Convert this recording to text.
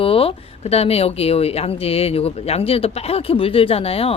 그 다음에 여기 요 양진, 요거 양진은 또 빨갛게 물들잖아요.